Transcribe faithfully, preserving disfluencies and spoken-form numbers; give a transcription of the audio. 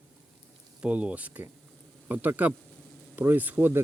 Полоски. Отака происходит.